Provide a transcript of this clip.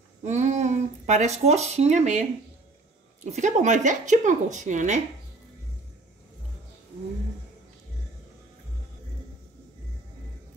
Parece coxinha mesmo. Não fica bom, mas é tipo uma coxinha, né?